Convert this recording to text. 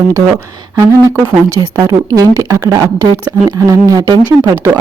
అనన్యకు phone చేస్తారు. ఏంటి అక్కడ అప్డేట్స్ అని అనన్య టెన్షన్ పడుతూ.